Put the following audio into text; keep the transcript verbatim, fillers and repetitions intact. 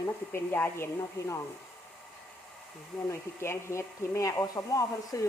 มันสิเป็นยาเย็นเนาะพี่น้อง แม่หน่อยที่แกงเห็ดที่แม่อสมอเพิ่นซื้อ